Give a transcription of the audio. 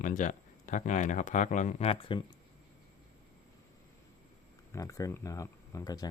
มันจะหักง่ายนะครับ หักแล้วงัดขึ้น งัดขึ้นนะครับ มันก็จะ